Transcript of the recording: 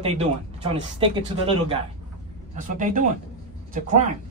They doing. They're trying to stick it to the little guy. That's what they doing. It's a crime.